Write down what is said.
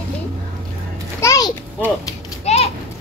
Hey! What? There.